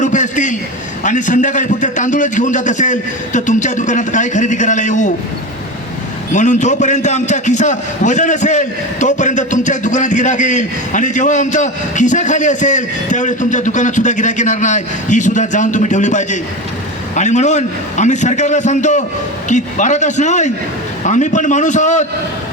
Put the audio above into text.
रुपये असतील आणि संध्याकाळी फक्त तांदूळच घेऊन जात असेल, तर तुमच्या दुकानात काय खरेदी करायला येऊ? म्हणून जोपर्यंत आमचा खिसा वजन असेल, तोपर्यंत तुमच्या दुकानात गिराक येईल आणि जेव्हा आमचा खिसा खाली असेल, त्यावेळेस तुमच्या दुकानात सुद्धा गिराक येणार नाही. ही सुद्धा जाण तुम्ही ठेवली पाहिजे. आणि म्हणून आम्ही सरकारला सांगतो की 12 तास नाही, आम्ही पण माणूस आहोत.